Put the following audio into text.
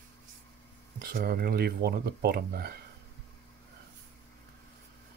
So I'm going to leave one at the bottom there.